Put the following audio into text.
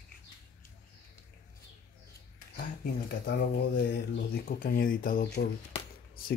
En el catálogo de los discos que han editado por